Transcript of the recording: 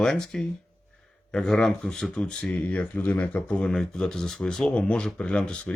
Зеленський, як гарант Конституції і як людина, яка повинна відповідати за своє слово, може переглянути своє.